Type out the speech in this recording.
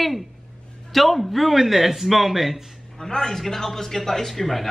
Don't ruin this moment. I'm not, he's going to help us get the ice cream right now.